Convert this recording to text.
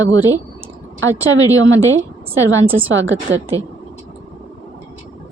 गोरे आजच्या व्हिडिओमध्ये सर्वांचं स्वागत करते.